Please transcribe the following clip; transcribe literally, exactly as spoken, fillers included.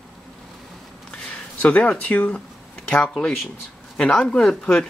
So there are two calculations, and I'm going to put